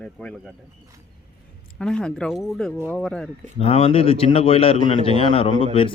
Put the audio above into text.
கோயிலை காட்டு. ஆனால் க்ரௌடு ஓவராக இருக்குது. நான் வந்து இது சின்ன கோயிலாக இருக்கும்னு நினச்சேங்க. ஆனால் ரொம்ப பெருசாக.